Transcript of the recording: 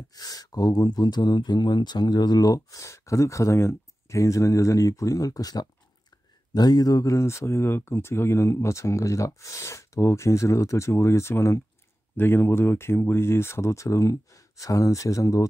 고군분투하는 백만장자들로 가득하다면 케인스는 여전히 불행할 것이다. 나에게도 그런 사회가 끔찍하기는 마찬가지다. 또 케인스는 어떨지 모르겠지만은 내게는 모두가 케임브리지 사도처럼 사는 세상도.